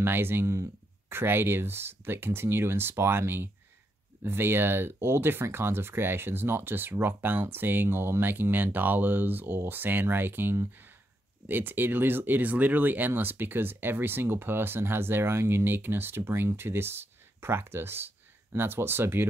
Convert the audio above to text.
Amazing creatives that continue to inspire me via all different kinds of creations, not just rock balancing or making mandalas or sand raking. It is literally endless because every single person has their own uniqueness to bring to this practice. And that's what's so beautiful.